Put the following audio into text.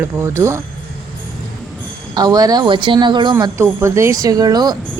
ಹೇಳ್ಬೋದು. ಅವರ ವಚನಗಳು ಮತ್ತು ಉಪದೇಶಗಳು.